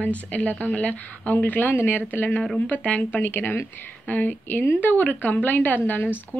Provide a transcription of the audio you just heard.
இருக்காங்கல்ல, அவங்களுக்குலாம் அந்த நேரத்தில் நான் ரொம்ப thank பண்ணிக்கிறேன். எந்த ஒரு கம்ப்ளைண்ட்டாக இருந்தாலும் ஸ்கூல்.